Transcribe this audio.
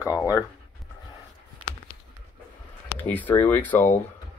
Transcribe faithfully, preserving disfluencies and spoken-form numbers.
Collar. He's three weeks old.